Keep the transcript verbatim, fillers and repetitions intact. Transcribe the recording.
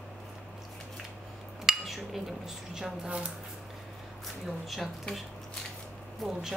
Hatta şöyle elimle süreceğim, daha iyi olacaktır. Bolca.